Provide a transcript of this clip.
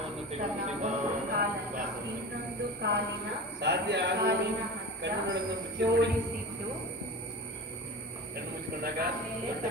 ತನ್ನ ಒಂದು ಕಾಲನ್ನು ಇನ್ನೊಂದು ಕಾಲಿನ ಸಾಧ್ಯ ಆಗುವವರು ಹತ್ರ ಕಣ್ಣುಗಳನ್ನು ಮುಚ್ಚಿ ಜೋಡಿಸಿಟ್ಟು. ಕಣ್ಣು ಮುಚ್ಕೊಂಡಾಗ ದೊಡ್ಡ.